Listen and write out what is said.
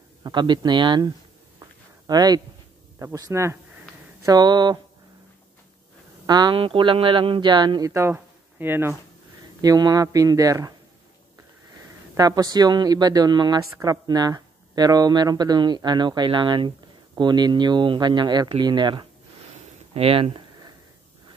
Nakabit na yan. Alright, tapos na. So, ang kulang na lang dyan, ito. Ayan o, yung mga pinder. Tapos yung iba doon, mga scrap na. Pero meron pa doon, ano, kailangan kunin yung kanyang air cleaner. Ayan.